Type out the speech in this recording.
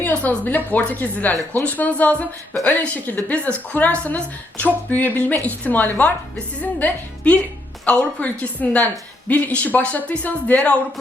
Bilmiyorsanız bile Portekizlilerle konuşmanız lazım ve öyle şekilde business kurarsanız çok büyüyebilme ihtimali var ve sizin de bir Avrupa ülkesinden bir işi başlattıysanız diğer Avrupa